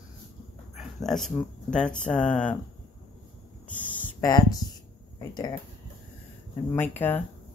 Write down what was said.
That's spats right there. And mica.